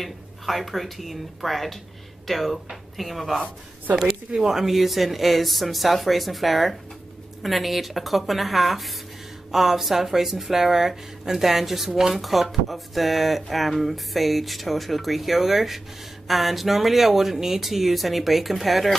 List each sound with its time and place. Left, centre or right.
0.0 s speech: centre